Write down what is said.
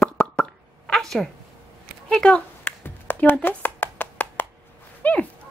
Asher, here you go. Do you want this? Here.